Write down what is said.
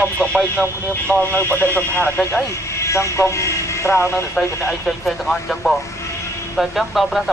កុំបីនាំគ្នាផ្ដល់នៅបដិសណ្ឋារកិច្ចអីចឹងកុំត្រាលនៅនិស័យគណៈអីផ្សេងផ្សេងទាំងអស់អញ្ចឹងបងតែអញ្ចឹងដល់ព្រះ។